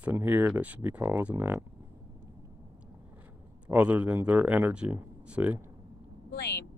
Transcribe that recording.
Nothing here that should be causing that other than their energy, see? Blame.